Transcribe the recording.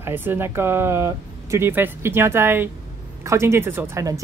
还是那个 3 phase，一定要在靠近电池组才能接。